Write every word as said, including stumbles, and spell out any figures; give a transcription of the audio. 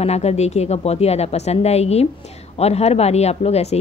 बनाकर देखिएगा, बहुत ही ज़्यादा पसंद आएगी और हर बारी आप लोग ऐसे।